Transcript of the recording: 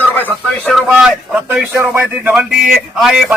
रुपये, 2700 रुपये, 2700 रुपये, डबल टी आहे.